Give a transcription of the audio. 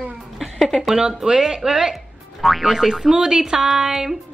Oh no, wait, wait, wait. You got to say smoothie time.